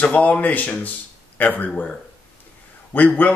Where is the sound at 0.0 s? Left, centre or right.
Left.